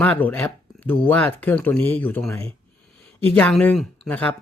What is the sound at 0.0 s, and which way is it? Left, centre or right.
Speech, centre.